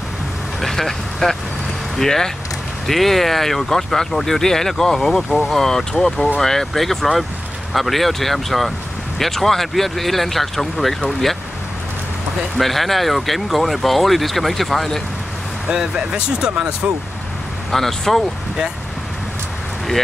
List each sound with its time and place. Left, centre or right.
0.6 s speech: centre
12.5 s speech: centre
15.7 s speech: centre
17.6 s speech: centre